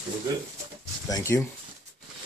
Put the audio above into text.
We're good. Thank you.